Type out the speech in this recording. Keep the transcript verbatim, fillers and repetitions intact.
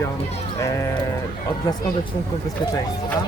E, odblaskowych punktów bezpieczeństwa.